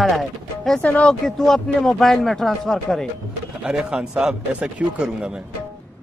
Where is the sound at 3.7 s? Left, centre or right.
Centre.